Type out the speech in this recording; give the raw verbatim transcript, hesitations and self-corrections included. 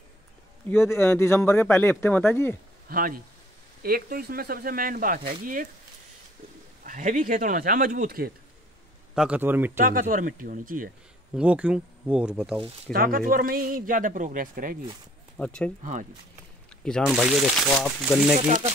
ये दिसंबर के पहले हफ्ते में था जी। हाँ जी, एक तो इसमें सबसे मेन बात है जी, एक हैवी खेत होना चाहिए, मजबूत खेत, ताकतवर मिट्टी होनी चाहिए। ताकतवर मिट्टी होनी चाहिए। वो क्यों, वो और बताओ किसान भाइयों को। ताकतवर में ही ज़्यादा प्रोग्रेस करे जी। अच्छा जी, हाँ जी, किसान भाइयों देखो आप गन्ने की। जिसका ताकत।